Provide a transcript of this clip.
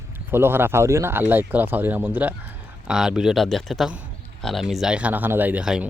Follow করা ফাউরিও না আর like করা ফাউরিও না বন্ধুরা। আর ভিডিওটা দেখতে থাকো, আর আমি যাই খানা খানা যাই দেখাইমু।